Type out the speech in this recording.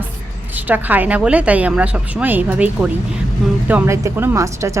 মাছটা খায় না বলে তাই আমরা সবসময় এইভাবেই করি। তো আমরা এতে কোনো মাছ টাছ।